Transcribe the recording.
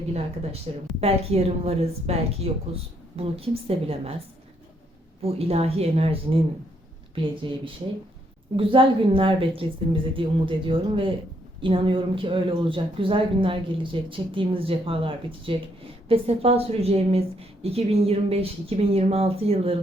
Sevgili arkadaşlarım, belki yarın varız, belki yokuz. Bunu kimse bilemez. Bu ilahi enerjinin bileceği bir şey. Güzel günler beklesin bizi diye umut ediyorum ve inanıyorum ki öyle olacak. Güzel günler gelecek, çektiğimiz cefalar bitecek ve sefa süreceğimiz 2025-2026 yılları.